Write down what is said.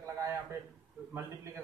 लगाया, यहाँ पे मल्टीप्लिकेशन।